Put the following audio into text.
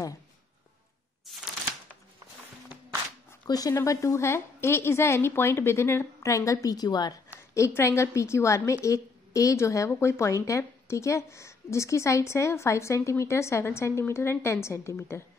है। Question number 2 है, A is any point within triangle PQR। एक ट्रायंगल PQR में एक ए जो है वो कोई पॉइंट है, ठीक है, जिसकी साइड्स है 5 centimetre, 7 centimetre and 10 centimetre.